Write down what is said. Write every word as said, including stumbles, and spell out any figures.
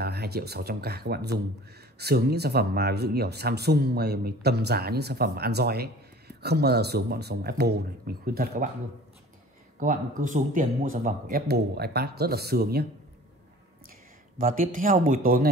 Hai triệu sáu trăm k các bạn dùng sướng những sản phẩm mà ví dụ như ở Samsung hay mình tầm giá những sản phẩm Android ấy, không bao giờ sướng bọn sản phẩm Apple này, mình khuyên thật các bạn luôn. Các bạn cứ xuống tiền mua sản phẩm của Apple, iPad rất là sướng nhé. Và tiếp theo buổi tối ngày.